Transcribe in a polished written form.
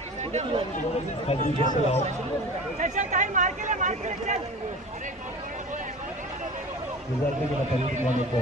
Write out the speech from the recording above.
Has been whistle out, resulting in a penalty corner for.